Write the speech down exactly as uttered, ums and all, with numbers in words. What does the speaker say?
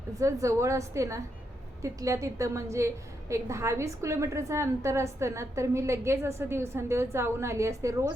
जर जवळ असते ना, तिथल्या तिथं, म्हणजे एक दहा वीस किलोमीटरचं अंतर असतं ना, तर मी लगेच असं दिवसेंदिवस जाऊन आली असते रोज.